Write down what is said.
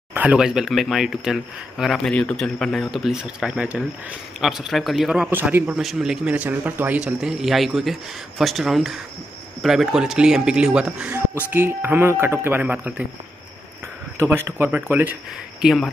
Hello guys, welcome back my YouTube channel. अगर आप मेरे यूट्यूब चैनल पर नए हो तो please subscribe my channel. आप सब्सक्राइब कर लिया करो, आपको सारी इन्फॉर्मेशन मिलेगी मेरे चैनल पर। तो आइए चलते हैं। AICO के first round private college के लिए MP के लिए हुआ था, उसकी हम कट ऑफ के बारे में बात करते हैं। तो first corporate college की हम बात।